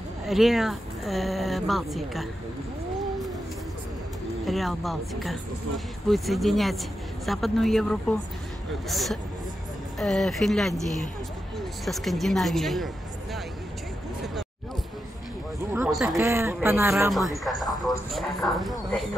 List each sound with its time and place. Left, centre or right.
0.3 s speech: centre
4.5 s speech: centre
15.7 s speech: centre